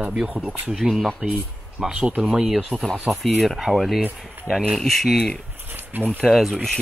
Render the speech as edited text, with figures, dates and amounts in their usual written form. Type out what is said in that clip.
بياخذ أكسجين نقي مع صوت المية وصوت العصافير حواليه، يعني إشي ممتاز وإشي.